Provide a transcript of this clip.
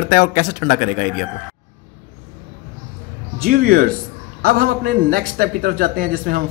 करता है और कैसे ठंडा करेगा एरिया को। जी व्यूअर्स, अब हम अपने नेक्स्ट स्टेप की तरफ जाते हैं जिसमें हम